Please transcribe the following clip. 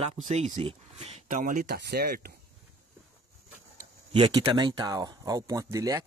Pra vocês verem. Então ali tá certo. E aqui também tá, ó. Ó, o ponto dele é aqui.